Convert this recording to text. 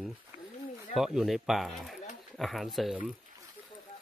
เพราะอยู่ในป่า อาหารเสริม